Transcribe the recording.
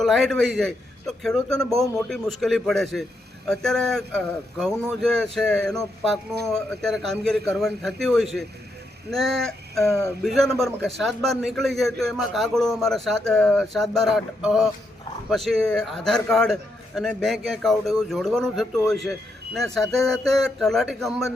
Light વહી જાય તો ખેડૂતોને બહુ મોટી મુશ્કેલી પડે છે. અત્યારે ઘઉંનું જે છે એનો પાકનું અત્યારે કામગીરી કરવાની થતી હોય છે ને બીજા નંબરમાં કે 7/12 નીકળી જાય તો એમાં કાગળો અમારા 7/12 8 અ, પછી આધાર કાર્ડ અને બેંક એકાઉન્ટ એવું જોડવાનું થતું હોય છે ને સાથે સાથે તલાટી કમ.